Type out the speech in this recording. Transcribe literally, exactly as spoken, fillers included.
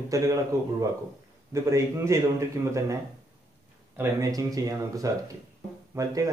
കുത്തലുകളൊക്കെ ഒഴിവാക്കും. ഇത് ബ്രേക്കിംഗ് ചെയ്തുകൊണ്ടിരിക്കുമ്പോൾ തന്നെ റെമേച്ചിങ് ചെയ്യാൻ നമുക്ക് സാധിക്കും. വലത്തെ.